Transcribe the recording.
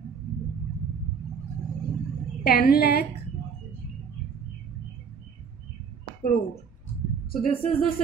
10 lakh crore. So this is the